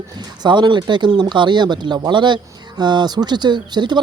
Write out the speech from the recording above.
സാധനങ്ങൾ ഇട്ടേക്കുന്നത് നമുക്കറിയാൻ പറ്റില്ല. വളരെ സൂക്ഷിച്ച് ശരിക്കും.